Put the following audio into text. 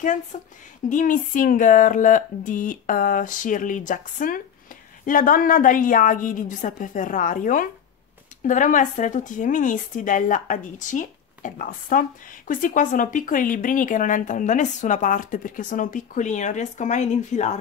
Dickens, The Missing Girl di Shirley Jackson, La donna dagli aghi di Giuseppe Ferrario, Dovremmo essere tutti femministi della Adichie e basta. Questi qua sono piccoli librini che non entrano da nessuna parte perché sono piccolini, non riesco mai ad infilarli.